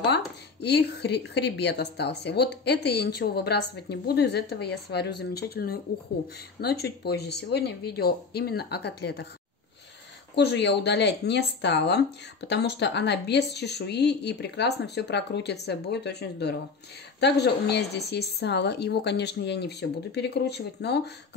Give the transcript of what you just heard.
И хребет остался. Вот это я ничего выбрасывать не буду. Из этого я сварю замечательную уху. Но чуть позже. Сегодня видео именно о котлетах. Кожу я удалять не стала, потому что она без чешуи и прекрасно все прокрутится. Будет очень здорово. Также у меня здесь есть сало. Его, конечно, я не все буду перекручивать, но